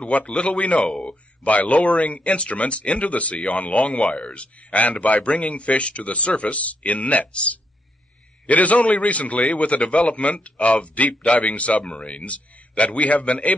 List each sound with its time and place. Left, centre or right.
0.0 s speech: left